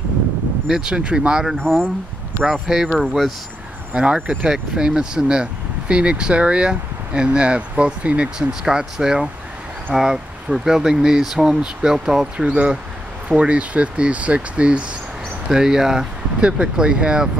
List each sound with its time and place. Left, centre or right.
0.7 s speech: centre
1.6 s speech: centre
2.4 s speech: centre
3.9 s speech: centre
8.4 s speech: centre
16.3 s speech: centre